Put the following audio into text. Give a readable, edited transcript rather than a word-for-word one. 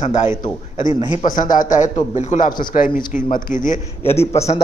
आए तो, यदि नहीं पसंद आता है तो बिल्कुल आप सब्सक्राइब मत कीजिए। यदि पसंद